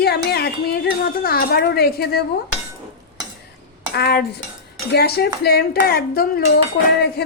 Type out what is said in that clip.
আমি 1 মিনিটের মতন আবারও রেখে দেব। আর গ্যাসের ফ্লেমটা একদম লো করে রেখে।